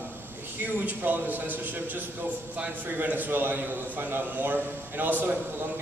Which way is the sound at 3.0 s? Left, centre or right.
Right.